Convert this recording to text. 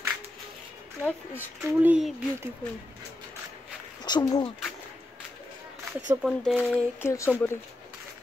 Life is truly beautiful. Except when they kill somebody.